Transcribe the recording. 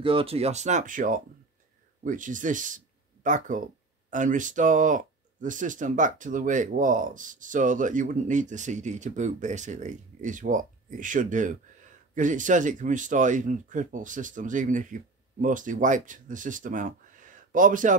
Go to your snapshot, which is this backup, and restore the system back to the way it was, so that you wouldn't need the CD to boot, basically, is what it should do. Because it says it can restore even crippled systems, even if you've mostly wiped the system out. But obviously I